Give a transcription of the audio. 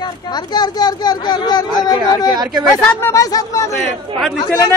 RK RK RK RK RK RK RK RK साथ में भाई, साथ में। हाथ नीचे लेना।